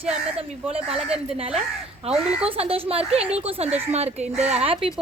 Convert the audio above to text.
அண்ணன் தம்பி போல பழகுனதுனால அவங்களுக்கும் சந்தோஷமா இருக்கு, எங்களுக்கும் சந்தோஷமா இருக்கு. இந்த ஹாப்பி.